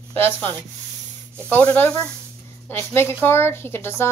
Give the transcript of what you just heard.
But that's funny. You fold it over, and if you make a card, you can design.